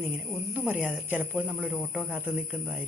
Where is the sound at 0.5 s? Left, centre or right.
Right.